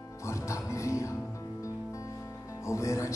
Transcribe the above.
Portami via, ov'era.